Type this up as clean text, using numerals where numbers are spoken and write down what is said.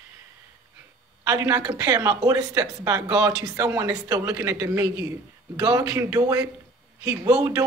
I do not compare my order steps by God to someone that's still looking at the menu. God can do it. He will do